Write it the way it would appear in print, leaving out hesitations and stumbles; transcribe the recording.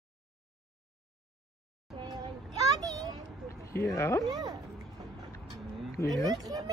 Daddy. Yeah. Look. Yeah.